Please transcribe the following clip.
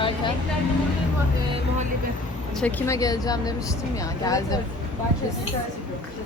Muhallebi. Çekime geleceğim demiştim ya. Geldim.